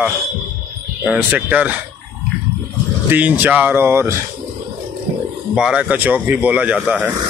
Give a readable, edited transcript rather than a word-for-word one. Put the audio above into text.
Sector 3, 4 और 12 का चौक भी बोला जाता है।